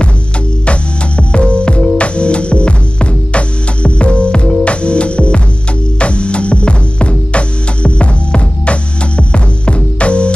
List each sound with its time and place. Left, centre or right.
0.7 s music: left